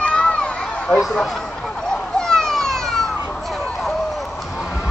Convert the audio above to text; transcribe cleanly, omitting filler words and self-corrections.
Allez, c'est parti.